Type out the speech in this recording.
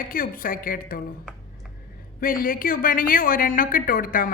Cubes ആക്കി എടുത്തോളൂ. വലിയ ക്യൂബാണെങ്കിൽ ഒരെണ്ണമൊക്കെ ഇട്ട് കൊടുത്താൽ.